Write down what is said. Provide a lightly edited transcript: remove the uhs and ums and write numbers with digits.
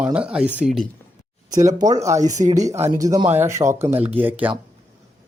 ICD. ചിലപ്പോൾ ICD അനുചിതമായ shock നൽകിയേക്കാം.